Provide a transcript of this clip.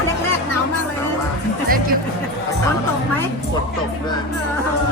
แรกๆหนาวมากเลยนะฝนตกไหม ฝนตกด้วย